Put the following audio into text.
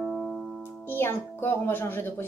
Et encore, on va changer de position.